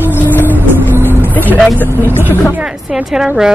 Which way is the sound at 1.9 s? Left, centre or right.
Right.